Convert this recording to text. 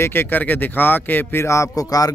एक एक करके दिखा के फिर आपको कार।